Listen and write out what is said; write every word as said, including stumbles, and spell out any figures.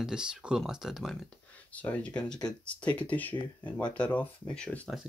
This Cooler Master at the moment. So you're gonna get take a tissue and wipe that off. Make sure it's nice and